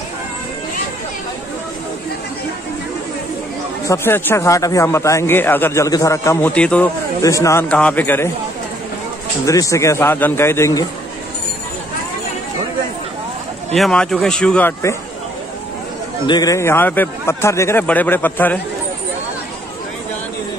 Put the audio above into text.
सबसे अच्छा घाट अभी हम बताएंगे, अगर जल की धारा कम होती है तो स्नान कहाँ पे करें, दृश्य के साथ जानकारी देंगे। ये हम आ चुके हैं शिव घाट पे। देख रहे हैं यहाँ पे पत्थर देख रहे हैं, बड़े बड़े पत्थर है।